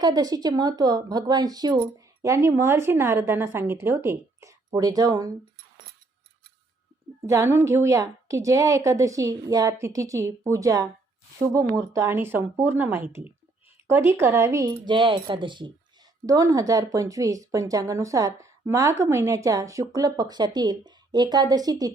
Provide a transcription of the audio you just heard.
एकादशीचे महत्त्व भगवान शिव यांनी महर्षी नारदांना सांगितले होते. पुढे जाऊन जाणून घेऊया की जया एकादशी या तिथीची पूजा, शुभ मुहूर्त आणि संपूर्ण माहिती. कधी करावी जया एकादशी? 2025 पंचांगानुसार माघ महिन्याच्या शुक्ल पक्षातील एकादशी तिथी.